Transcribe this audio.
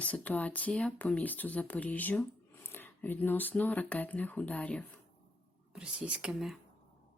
Ситуація по місту Запоріжжю відносно ракетних ударів російськими.